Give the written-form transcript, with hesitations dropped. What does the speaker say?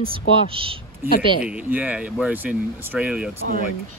Squash a bit. Yeah, whereas in Australia it's more like